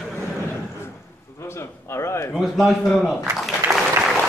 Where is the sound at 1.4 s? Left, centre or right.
Left.